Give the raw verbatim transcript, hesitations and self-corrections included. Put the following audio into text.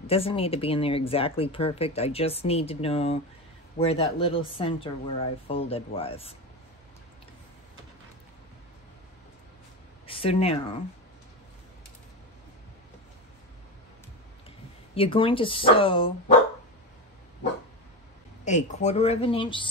It doesn't need to be in there exactly perfect. I just need to know where that little center where I folded was. So now you're going to sew a quarter of an inch.